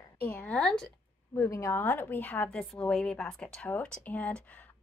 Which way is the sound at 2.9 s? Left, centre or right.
Centre.